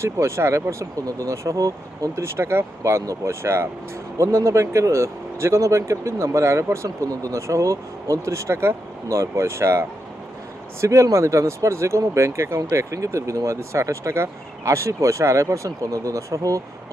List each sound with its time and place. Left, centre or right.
0.0 s speech: right
2.1 s speech: right
4.2 s speech: right
10.8 s speech: right